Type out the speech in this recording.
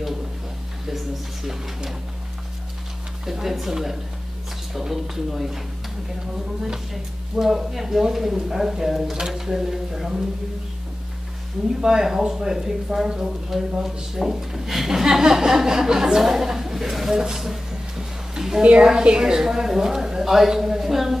With the business to see if we can convince them that it's just a little too noisy. I'll get a hold of them Wednesday. Yeah. Well, the only thing I've got is that's been there for how many years? When you buy a house by a pig farm, don't complain about the stink. You know, that's. You gotta Hear, buy a place hear. by a barn, that's what's gonna happen. Well,